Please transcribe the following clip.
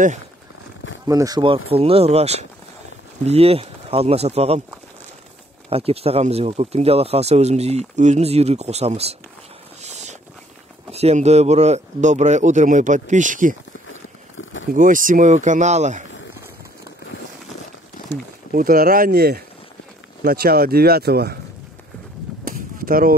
Міне, шұбар құлыны, ұрғаш бие алдына сатып алғам. Әкеп тастағанбыз. Көктемде, Алла қаласа, өзіміз үйірге қосамыз. Всем доброе, доброе утро, мои подписчики, гости моего канала. Утро раннее, начало девятого, 2.